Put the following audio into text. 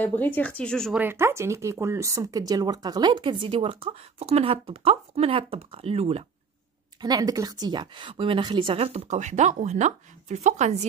بغيتي أختي جوج وريقات، يعني كيكون السمك ديال الورقة غليظ، كتزيدي ورقة فوق من هاد الطبقة فوق من هاد الطبقة الأولى. هنا عندك الاختيار. المهم أنا خليتها غير طبقه واحدة، وهنا في الفوق غنزيد.